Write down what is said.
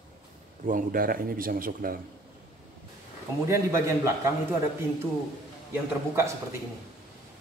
Ruang udara ini bisa masuk ke dalam. Kemudian di bagian belakang itu ada pintu yang terbuka seperti ini.